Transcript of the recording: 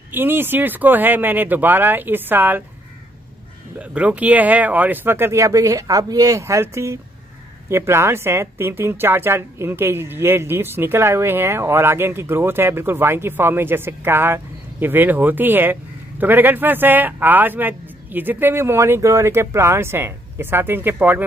इन्हीं सीड्स को है मैंने दोबारा इस साल ग्रो किया है और इस वक्त अब ये हेल्थी ये प्लांट्स हैं, 3-3 4-4 इनके ये लीव्स निकल आए हुए हैं और आगे इनकी ग्रोथ है बिल्कुल वाइन की फॉर्म में, जैसे कहा ये वेल होती है। तो मेरे गार्डन फ्रेंड्स है, आज मैं ये जितने भी मॉर्निंग ग्लोरी के प्लांट्स हैं ये साथ ही इनके पॉट में।